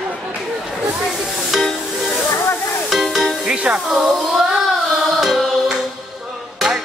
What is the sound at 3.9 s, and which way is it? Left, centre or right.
Speech, centre.